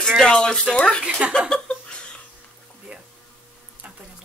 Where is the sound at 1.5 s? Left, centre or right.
Centre.